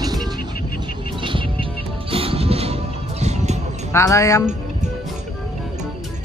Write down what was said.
Ra đây em.